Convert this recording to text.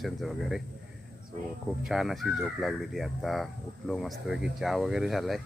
वगैरे. सो खूप छान अशी झोप लागली ती. आता उठलो, मस्तपैकी चहा वगैरे झाला आहे.